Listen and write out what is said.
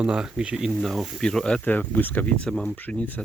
Gdzie inną piruetę, błyskawicę mam pszenicę.